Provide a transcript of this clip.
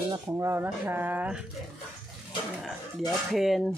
ของเรานะคะ เดี๋ยวเพน